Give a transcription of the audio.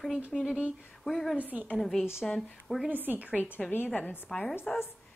Printing community, we're going to see innovation, we're going to see creativity that inspires us.